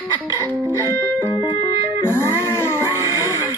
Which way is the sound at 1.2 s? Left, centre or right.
Right.